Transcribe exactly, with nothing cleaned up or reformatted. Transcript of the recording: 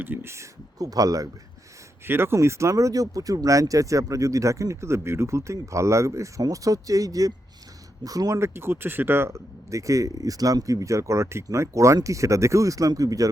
জিনিস, খুব ভালো লাগবে। সেরকম ইসলামেরও যে প্রচুর ব্রাঞ্চ আছে, আপনারা যদি দেখেন, এটা তো বিউটিফুল থিং, ভালো লাগবে। সমস্যা হচ্ছে এই যে মুসলমানরা কী করছে সেটা দেখে ইসলাম কি বিচার করা ঠিক নয়, কোরআন কি সেটা দেখেও ইসলামকে বিচার।